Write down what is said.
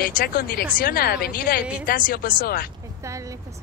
Derecha con dirección a Avenida Epitacio Pessoa. Está el.